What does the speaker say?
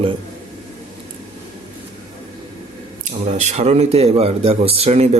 আমরা সারণীতে এবার দেখো শ্রেণী।